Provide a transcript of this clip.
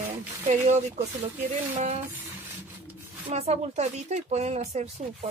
Periódico, si lo quieren más abultadito, y pueden hacer su